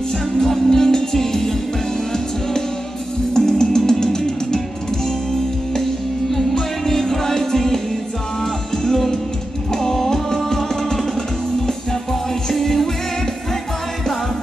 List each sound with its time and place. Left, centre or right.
0.4 s music: centre
3.3 s music: centre
6.3 s music: centre
8.8 s music: centre